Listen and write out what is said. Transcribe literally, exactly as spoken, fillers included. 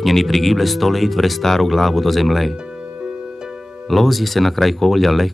Njeni prigible sto let vrestaro glavo do zemlje. Lozi se na kraj kolja.